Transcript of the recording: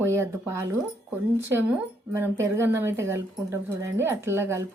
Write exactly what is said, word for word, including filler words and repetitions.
పోయొద్దు పాలు. కొంచెము మనం పెరుగన్నం అయితే కలుపుకుంటాం చూడండి, అట్లా కలుపు.